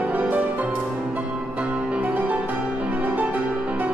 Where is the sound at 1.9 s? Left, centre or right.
Right.